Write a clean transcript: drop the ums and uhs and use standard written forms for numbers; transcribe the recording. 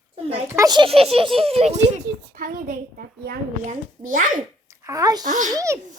좀 말 좀. 아, 쉬, 쉬, 쉬, 쉬, 쉬. 방해되겠다. 미안, 미안, 미안. 아, 씨.